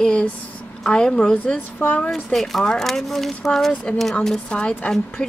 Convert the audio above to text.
Is IMROSES flowers. They are IMROSES flowers, and then on the sides, I'm pretty